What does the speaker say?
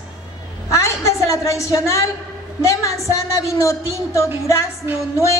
Hay desde la tradicional de manzana, vino tinto, durazno, nuez.